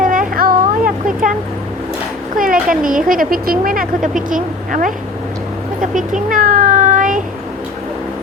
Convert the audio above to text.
ไหมอ๋ออยากคุยกัน คุยอะไรกันดี คุยกับพี่กิ้งไหมนะคุยกับพี่กิ้งเอาไหม คุยกับพี่กิ้งหน่อย